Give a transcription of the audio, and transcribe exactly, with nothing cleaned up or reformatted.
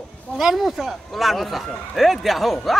কলার মোচা। কলার মোচা। এই দেখো।